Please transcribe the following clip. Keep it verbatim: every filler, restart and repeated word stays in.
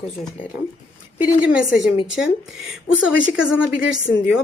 Özür dilerim. Birinci mesajım için bu savaşı kazanabilirsin diyor.